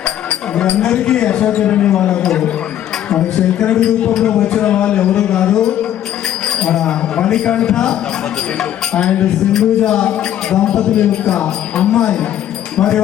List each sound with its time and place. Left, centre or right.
0.0 s a sound: left
0.8 s speech: centre
1.9 s music: centre
4.6 s speech: left
5.1 s music: centre
9.9 s speech: left